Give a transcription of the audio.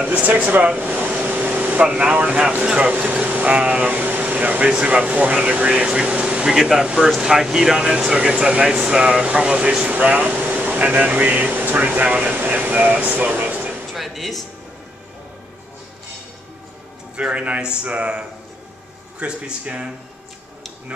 This takes about an hour and a half to cook. Basically about 400 degrees. We get that first high heat on it, so it gets a nice caramelization brown, and then we turn it down and slow roast it. Try this. Very nice crispy skin.